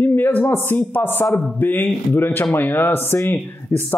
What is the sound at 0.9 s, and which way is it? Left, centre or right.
Speech, left.